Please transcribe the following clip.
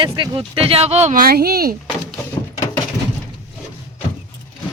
আজকে ঘুরতে যাব মাহি।